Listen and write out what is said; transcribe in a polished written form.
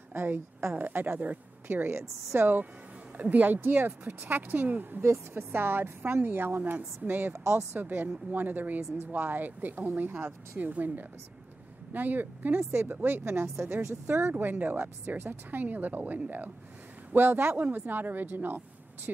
at other periods. So the idea of protecting this facade from the elements may have also been one of the reasons why they only have two windows. Now you're going to say, but wait, Vanessa, there's a third window upstairs, a tiny little window. Well, that one was not original to